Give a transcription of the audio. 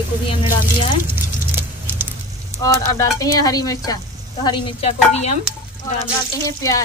को भी हमने डाल दिया है। और अब डालते हैं हरी मिर्चा, तो हरी मिर्चा को भी हम डालते हैं प्याज।